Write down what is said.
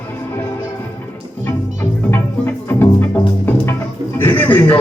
ഇനി നിങ്ങൾ.